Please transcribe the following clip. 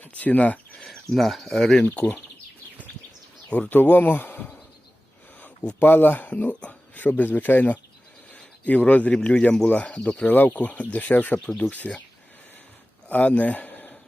Ціна на ринку гуртовому впала, ну, щоб, звичайно, і в роздріб людям була до прилавку дешевша продукція, а не.